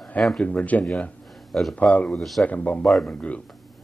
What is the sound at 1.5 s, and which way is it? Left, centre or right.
Speech, centre.